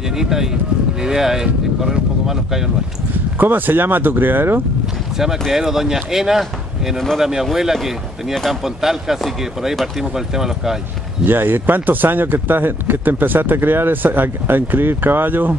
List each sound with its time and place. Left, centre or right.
0.1 s speech: centre
3.3 s speech: right
5.1 s speech: centre
11.2 s speech: right